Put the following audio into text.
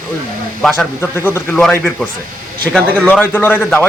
বাসার ভিতর থেকে ওদেরকে লড়াই বের করছে। সেখান থেকে লড়াইতে লড়াইতে দাওয়াই।